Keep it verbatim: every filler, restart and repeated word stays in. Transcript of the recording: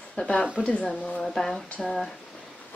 about Buddhism or about uh,